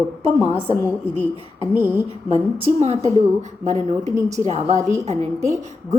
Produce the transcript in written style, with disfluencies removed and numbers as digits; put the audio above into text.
గొప్ప మాసము ఇది అని మంచి మాటలు మన నోటి నుంచి రావాలి అనంటే.